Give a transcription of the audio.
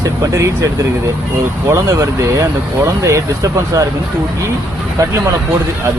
Set பண்ணிட்டு reels எடுத்துருக்குது. ஒரு குழந்தை வருது, அந்த குழந்தைய டிஸ்டர்பன்ஸா இருக்குன்னு தூக்கி கட்டில் மேல போடுது. அது.